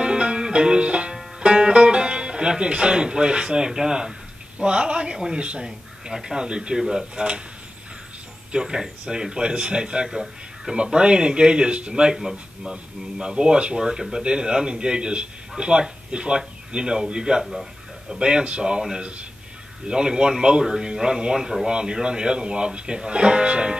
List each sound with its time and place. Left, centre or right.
0.0 s music: right
1.4 s speech: right
8.5 s speech: centre
10.0 s a man's voice: centre
10.7 s speech: centre